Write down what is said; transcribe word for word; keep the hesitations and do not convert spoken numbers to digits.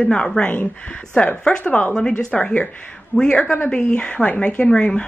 Not rain. So first of all, let me just start here. We are gonna be like making room.